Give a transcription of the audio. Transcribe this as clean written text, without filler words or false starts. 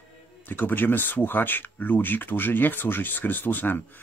Tylko będziemy słuchać ludzi, którzy nie chcą żyć z Chrystusem.